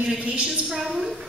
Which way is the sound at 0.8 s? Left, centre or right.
Centre.